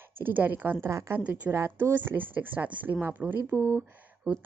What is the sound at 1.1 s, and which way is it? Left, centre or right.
A woman's voice, centre.